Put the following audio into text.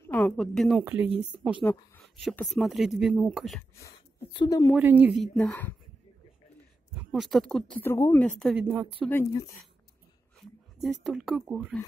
А, вот бинокли есть. Можно еще посмотреть в бинокль. Отсюда море не видно. Может, откуда-то с другого места видно, отсюда нет. Здесь только горы.